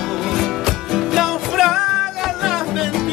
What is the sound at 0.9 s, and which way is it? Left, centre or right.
Music, centre.